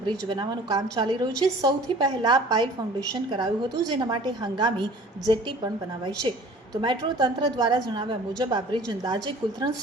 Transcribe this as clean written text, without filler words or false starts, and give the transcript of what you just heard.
Bridge બનાવવાનું કામ ચાલી રહ્યું છે. સૌથી પહેલા પાઇલ ફાઉન્ડેશન કરાયું હતું, જેના માટે હંગામી જેટ્ટી પણ બનાવાઈ છે. તો મેટ્રો તંત્ર દ્વારા જણાવ્યા મુજબ આ બ્રિજ અંદાજે કુલ 300